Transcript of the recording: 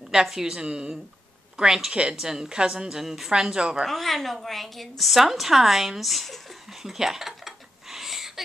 Nephews and grandkids and cousins and friends over. I don't have no grandkids. Sometimes, yeah.